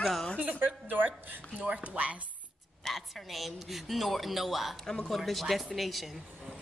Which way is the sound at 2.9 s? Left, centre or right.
Centre.